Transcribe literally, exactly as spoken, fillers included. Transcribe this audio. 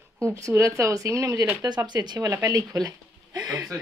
खूबसूरत सा। वसीम ने मुझे लगता है सबसे अच्छे वाला पहले ही खोला है। सबसे।